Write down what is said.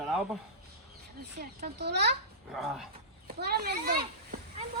લાવો પણ. શેઠ તો તોલો. હા. બરાબર.